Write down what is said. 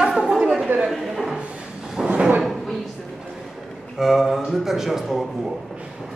Часто ходили до директора? Школі боїшся до директора? Не так часто було.